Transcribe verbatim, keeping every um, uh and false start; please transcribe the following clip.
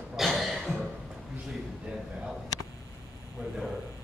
Problems are usually the dead valley, where they're.